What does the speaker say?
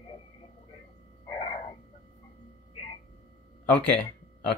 Okay.